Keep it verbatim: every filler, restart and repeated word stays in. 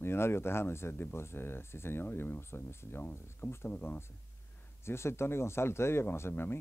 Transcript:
Millonario tejano, dice el tipo, dice, sí señor, yo mismo soy mister Jones. Dice, ¿cómo usted me conoce? Dice, yo soy Tony González, usted debía conocerme a mí.